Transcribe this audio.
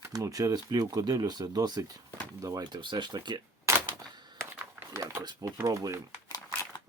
Ну, через плівку дивлюся, досить. Давайте все ж таки якось попробуємо.